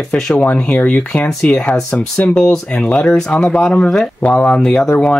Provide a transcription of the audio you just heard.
Official one here, you can see it has some symbols and letters on the bottom of it, while on the other one